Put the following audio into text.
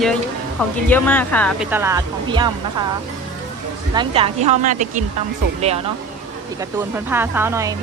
เยอะของกินเยอะมากค่ะ เป็นตลาดของพี่อ้ำนะคะ หลังจากที่เฮามาแต่กินตำสมแล้วเนาะพี่การ์ตูนเพิ่นพาสาวหน่อย.